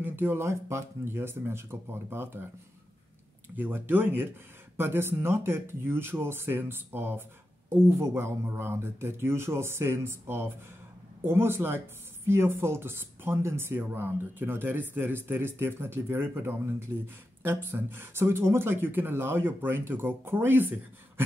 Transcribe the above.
Into your life. But here's the magical part about that. You are doing it, but there's not that usual sense of overwhelm around it, that usual sense of almost like fearful despondency around it. You know, that is definitely very predominantly absent. So it's almost like you can allow your brain to go crazy.